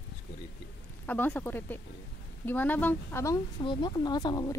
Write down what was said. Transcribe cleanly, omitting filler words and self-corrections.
Security. Abang security. Iya. Gimana, Bang? Abang sebelumnya kenal sama Bu